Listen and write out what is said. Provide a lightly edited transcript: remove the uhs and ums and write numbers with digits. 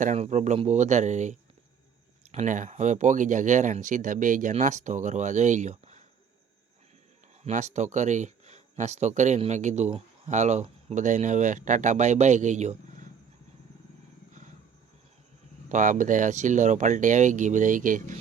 Problem બહુ વધારે રહી. અને હવે પોગી જા ઘેરે ને સીધા બે જા નાસ્તો કરવા. જોઈ લો, નાસ્તો કરીને મેં કીધું હાલો બધાને હવે ટાટા બાય બાય કહી ગયો. તો આ બધા સિલ્લરો પાલટી આવી ગઈ, બધા કે.